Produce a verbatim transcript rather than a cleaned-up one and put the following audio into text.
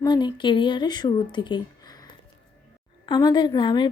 মানে কেরিয়ারের শুরুর দিকেই। আমাদের গ্রামের।